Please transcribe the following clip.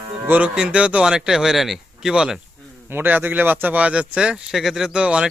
গরু কিনতেও তো অনেকটাই হয়রানি, কি বলেন? মোটে এতগুলো বাচ্চা পাওয়া যাচ্ছে, সেক্ষেত্রে তো অনেক।